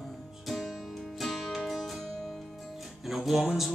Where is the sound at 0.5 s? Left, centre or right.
Centre.